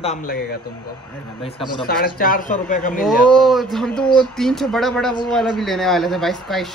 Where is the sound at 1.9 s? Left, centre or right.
Left.